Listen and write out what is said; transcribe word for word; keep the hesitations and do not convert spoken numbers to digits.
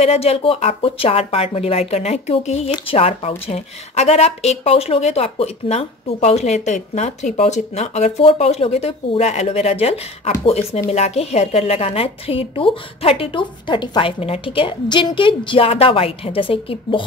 Vera jail को आपको चार पार्ट में डिवाइड करना है क्योंकि ये चार पाउच हैं। अगर आप एक पाउच लोगे तो आपको इतना, टू पाउच ले तो इतना, थ्री पाउच इतना, अगर फोर पाउच लोगे तो ये पूरा aloe vera gel आपको इसमें मिला के हेयर कलर लगाना है three to thirty to thirty five minute, ठीक है। जिनके ज़्यादा वाइट हैं, जैसे कि बहुत।